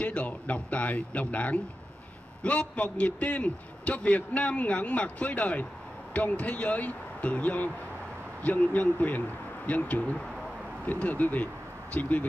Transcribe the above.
Chế độ độc tài, độc đảng, góp một nhịp tim cho Việt Nam ngẩng mặt với đời trong thế giới tự do, dân nhân quyền, dân chủ. Kính thưa quý vị, xin quý vị.